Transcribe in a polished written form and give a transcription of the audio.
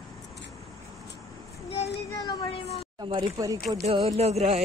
जल्दी चलो बड़ी मम्मी। हमारी परी को डर लग रहा है।